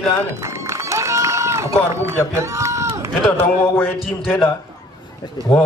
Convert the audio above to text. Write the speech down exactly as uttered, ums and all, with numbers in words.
Akor buk japet. Ito tong wo we team teda. Wo.